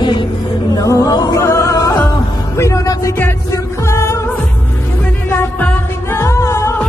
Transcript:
No, we don't have to get too close. When I finally know.